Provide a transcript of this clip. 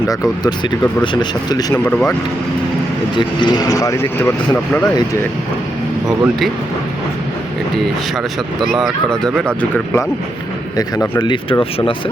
ঢাকা উত্তর সিটি কর্পোরেশনের 47 নম্বর ওয়ার্ড। এই যে একটি বাড়ি দেখতে পারতেছেন আপনারা, এই যে ভবনটি, এটি 7.5 তলা করা যাবে, রাজউকের প্ল্যান। এখানে আপনার লিফটের অপশন আছে।